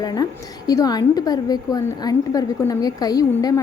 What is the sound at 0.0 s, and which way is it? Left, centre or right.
A woman's voice, centre.